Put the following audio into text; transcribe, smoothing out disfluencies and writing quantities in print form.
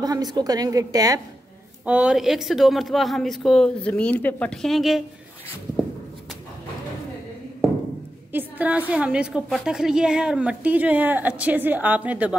अब हम इसको करेंगे टैप और 1 से 2 मरतबा हम इसको ज़मीन पे पटकेंगे। इस तरह से हमने इसको पटक लिया है और मिट्टी जो है अच्छे से आपने दबा।